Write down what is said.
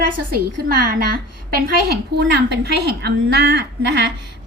ราชสีห์ขึ้นมานะ เป็นไพ่แห่งผู้นำเป็นไพ่แห่งอำนาจนะคะ